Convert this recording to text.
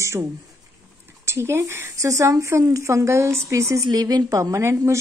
Mushroom, ठीक है। So some fungal species live in permanent.